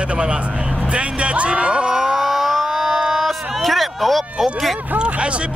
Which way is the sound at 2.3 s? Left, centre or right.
Centre.